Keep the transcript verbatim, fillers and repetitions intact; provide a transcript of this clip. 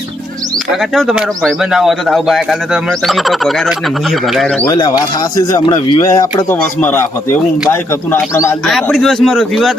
કાકા, ચાલો તમારો ભાઈબંધ આવો હતો તો આવું બાઈક આલે તો હમણાં તમે પગ ભગાડ્યો ને હું ભગાડ્યો. ઓલે વાત હાસી છે, હમણાં વિવાહ આપણે તો વસમાં રાખો તો એવું બાઈક હતું ને આપણે આલી દેતા. આપણી જ વસમાં રહો વિવાહ.